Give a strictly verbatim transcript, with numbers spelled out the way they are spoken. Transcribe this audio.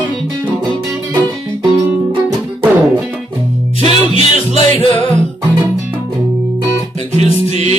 Two years later, and you're still.